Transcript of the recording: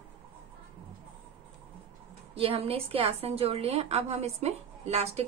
ये हमने इसके आसन जोड़ लिए हैं। अब हम इसमें लास्टिक।